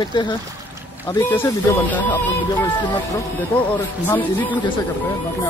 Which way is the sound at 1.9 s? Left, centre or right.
Centre.